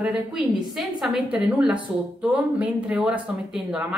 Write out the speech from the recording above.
Quindi senza mettere nulla sotto, mentre ora sto mettendo la